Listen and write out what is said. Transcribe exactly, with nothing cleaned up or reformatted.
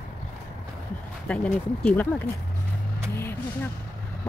Tại giờ này cũng chiều lắm rồi cả nhà. Nè, cả nhà thấy không?